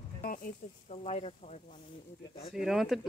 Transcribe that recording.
Don't eat the lighter colored one and you eat the darker. So you don't want the